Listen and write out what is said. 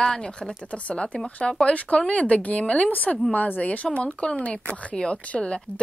אני אוכלת יותר סלטים עכשיו. פה יש כל מיני דגים, אין לי מושג מה זה, יש המון כל מיני פחיות של.